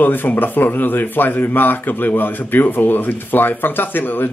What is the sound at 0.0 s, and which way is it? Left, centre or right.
Speech, left.